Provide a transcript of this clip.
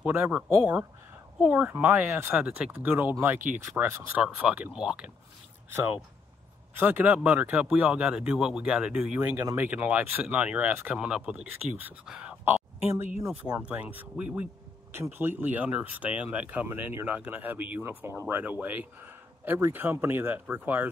Whatever. Or my ass had to take the good old Nike Express and start fucking walking. So, suck it up, Buttercup. We all got to do what we got to do. You ain't going to make it in life sitting on your ass coming up with excuses. Oh, and the uniform things. We completely understand that coming in, you're not going to have a uniform right away. Every company that requires